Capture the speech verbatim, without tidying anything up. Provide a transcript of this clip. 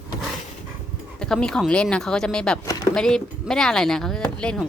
แต่เขามีของเล่นนะเขาก็จะไม่แบบไม่ได้ไม่ได้อะไรนะเขาก็จะเล่นของ